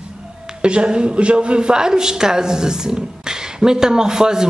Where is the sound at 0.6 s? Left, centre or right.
Right.